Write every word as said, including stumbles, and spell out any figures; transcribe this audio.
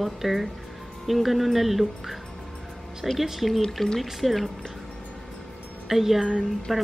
Water. Yung ganun na look. So, I guess you need to mix it up. Ayan. Para